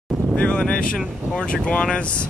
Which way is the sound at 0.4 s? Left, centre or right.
Left.